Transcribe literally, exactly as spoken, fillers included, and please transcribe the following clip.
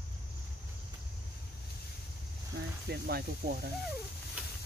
ណែឃ្លានបាយពោះពោះដែរ។